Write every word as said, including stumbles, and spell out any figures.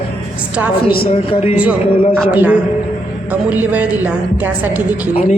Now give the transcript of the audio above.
स्टाफने जो सहकारी कैलास आपला जांगीड अमूल्य वेळ दिला त्यासाठी देखील. आणि.